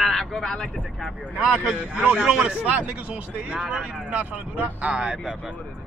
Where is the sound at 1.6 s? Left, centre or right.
Right.